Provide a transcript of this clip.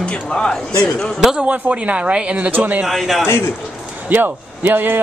Lie. David. Those are 149, right? And then the two on the end. 99. David. Yo, yo, yo, yo.